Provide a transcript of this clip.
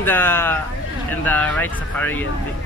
In the right safari.